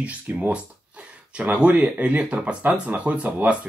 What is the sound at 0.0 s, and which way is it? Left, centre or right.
Speech, right.